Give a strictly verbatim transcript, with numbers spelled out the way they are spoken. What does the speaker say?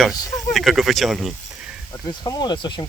Tylko go wyciągnij. A tu jest hamulec osiem.